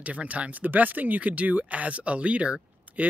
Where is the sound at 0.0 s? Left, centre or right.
Right.